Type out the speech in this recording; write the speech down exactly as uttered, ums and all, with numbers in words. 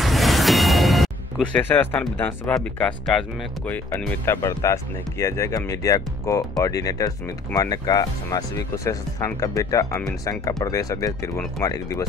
कुशेश्वर स्थान विधानसभा विकास कार्य में कोई अनियमितता बर्दाश्त नहीं किया जाएगा, मीडिया कोऑर्डिनेटर सुमित कुमार ने कहा। समाजसेवी कुशेश्वर स्थान का बेटा अमीन संघ का प्रदेश अध्यक्ष त्रिभुवन कुमार एक दिवसीय।